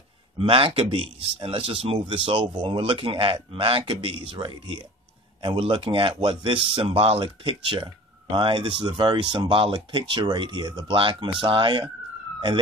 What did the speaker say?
Maccabees, and let's just move this over, and we're looking at Maccabees right here. And we're looking at what this symbolic picture, all right? This is a very symbolic picture right here, the Black Messiah. And